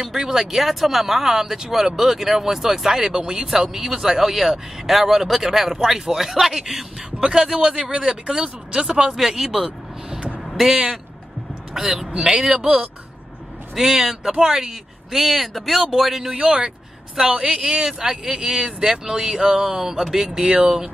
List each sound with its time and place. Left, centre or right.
0.0 s speech: centre
3.1 s speech: right
3.7 s speech: centre
7.2 s speech: right
7.7 s speech: right
8.0 s speech: right
9.1 s speech: centre
10.5 s a sound: centre
11.7 s speech: centre
13.7 s speech: centre
17.6 s speech: right